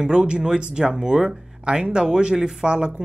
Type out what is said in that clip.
Lembrou de noites de amor, ainda hoje ele fala com